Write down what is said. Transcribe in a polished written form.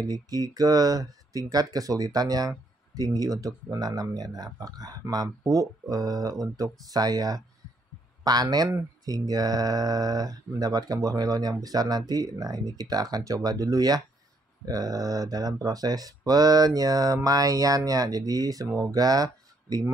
Memiliki tingkat kesulitan yang tinggi untuk menanamnya. Nah, apakah mampu untuk saya panen hingga mendapatkan buah melon yang besar nanti? Nah, ini kita akan coba dulu ya dalam proses penyemaiannya. Jadi semoga 5